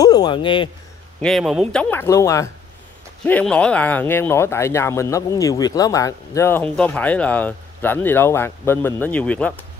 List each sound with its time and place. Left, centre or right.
0.0 s speech: centre
1.2 s speech: centre